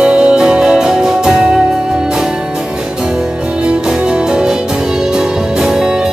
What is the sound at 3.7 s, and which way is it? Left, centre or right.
Music, centre.